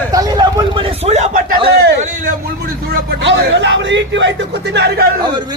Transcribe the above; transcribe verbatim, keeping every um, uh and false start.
தலையில முள்முடி சூழப்பட்டது. அவர் தலையிலே முள்முடி சூழப்பட்டது. அவர்கள் அவரை ஈட்டி வைத்து குத்தினார்கள். அவர்.